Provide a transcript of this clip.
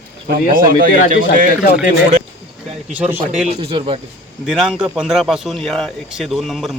पण या समिती राज्य शासनाच्या वतीने किशोर पाटील. दिनांक 15पासून या 102 नंबर.